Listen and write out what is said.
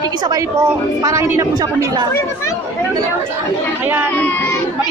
Makikisabay po para hindi na po siya pumila. Ayan.